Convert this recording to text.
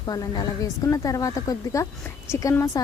అలా వేసుకున్న తర్వాత కొద్దిగా చికెన్ మసాలా.